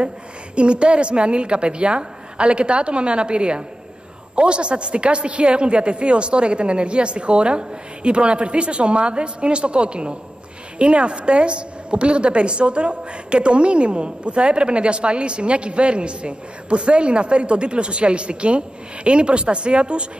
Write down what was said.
Οι μητέρες με ανήλικα παιδιά, αλλά και τα άτομα με αναπηρία. Όσα στατιστικά στοιχεία έχουν διατεθεί έως τώρα για την ανεργία στη χώρα, οι προαναφερθείσες ομάδες είναι στο κόκκινο. Είναι αυτές που πλήττονται περισσότερο και το μίνιμουμ που θα έπρεπε να διασφαλίσει μια κυβέρνηση που θέλει να φέρει τον τίτλο σοσιαλιστική είναι η προστασία τους.